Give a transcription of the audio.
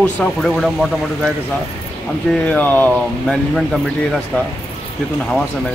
उत्सव फुडें फुडें मोठो मोठो जायत आसा. आमची मॅनेजमेंट कमिटी एक आसता, तितून हांव आसा.